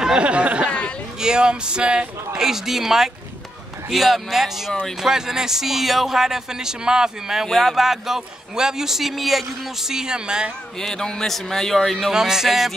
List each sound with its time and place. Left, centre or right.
0.0 s speech: right
0.7 s chatter: left
1.2 s a man's voice: right
2.4 s a man's voice: centre
7.4 s speech: centre
7.7 s a man's voice: centre
10.8 s a man's voice: centre
12.1 s a man's voice: centre